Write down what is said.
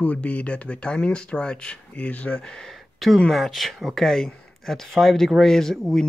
Could be that the timing stretch is too much, okay? At 5 degrees we